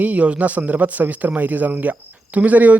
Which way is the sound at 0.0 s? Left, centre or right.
Right.